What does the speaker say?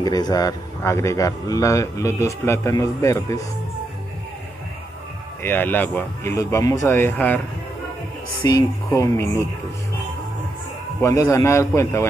Agregar los dos plátanos verdes al agua y los vamos a dejar 5 minutos. ¿Cuándo se van a dar cuenta?